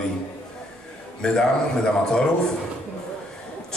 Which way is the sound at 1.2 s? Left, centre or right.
Centre.